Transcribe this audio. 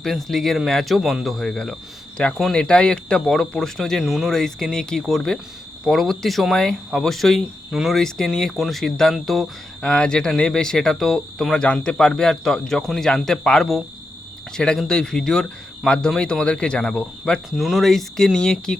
Champions লিগের ম্যাচও বন্ধ হয়ে গেল। তো এখন এটাই একটা বড় প্রশ্ন যে নুনো রেইসকে নিয়ে কী করবে। পরবর্তী সময়ে অবশ্যই নুনো রেইসকে নিয়ে কোনো সিদ্ধান্ত যেটা নেবে সেটা তো তোমরা জানতে পারবে, আর যখনই জানতে পারবো সেটা কিন্তু এই ভিডিওর মাধ্যমেই তোমাদেরকে জানাবো। বাট নুনো রেইসকে নিয়ে কী